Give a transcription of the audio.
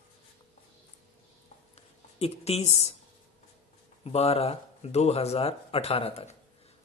31/12/2018 तक।